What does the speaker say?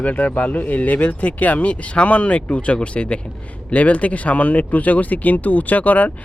লেভেলটার বালু, এই লেভেল থেকে আমি সামান্য একটু উঁচা করছি। এই দেখেন, লেভেল থেকে সামান্য একটু উঁচা করছি, কিন্তু উঁচা করার